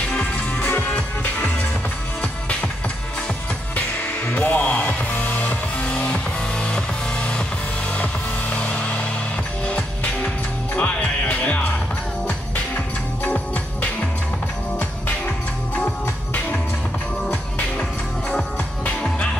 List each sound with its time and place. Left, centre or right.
0.1 s music: centre
0.6 s music: left
3.7 s music: left
18.9 s music: centre